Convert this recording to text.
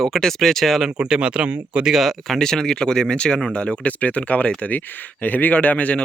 ఒకటే స్ప్రే చేయాలనుకుంటే మాత్రం కొద్దిగా కండిషన్ అది ఇట్లా కొద్దిగా మంచిగానే ఉండాలి. ఒకటే స్ప్రేతో కవర్ అవుతుంది. హెవీగా డ్యామేజ్ అయిన.